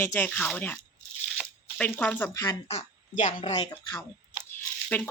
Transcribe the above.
ในใจเขาเนี่ย เป็นความสัมพันธ์อะอย่างไรกับเขา เป็น